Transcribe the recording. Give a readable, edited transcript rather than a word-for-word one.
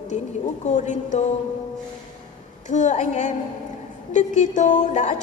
Tín hữu Côrintô. Thưa anh em, Đức Kitô đã